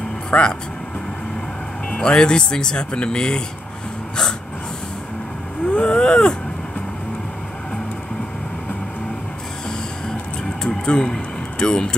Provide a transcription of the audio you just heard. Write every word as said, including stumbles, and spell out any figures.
Crap. Why do these things happen to me? Doom, doom, doom, doom.